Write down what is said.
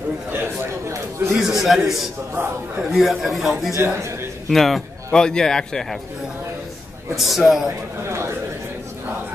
Jesus, that is. Have you held these yet? No. Well, yeah, actually I have. Yeah. It's.